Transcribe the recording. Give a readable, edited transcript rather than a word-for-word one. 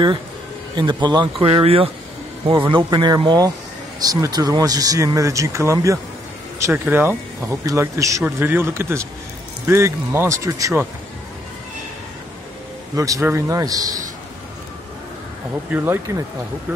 Here in the Polanco area, more of an open air mall, similar to the ones you see in Medellin, Colombia. Check it out. I hope you like this short video. Look at this big monster truck. Looks very nice. I hope you're liking it. I hope you're